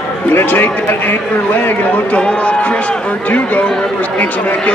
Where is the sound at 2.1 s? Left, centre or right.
Centre.